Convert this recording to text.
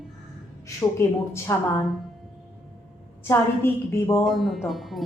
শোকে মূর্ছামান, চারিদিক বিবর্ণ তখন।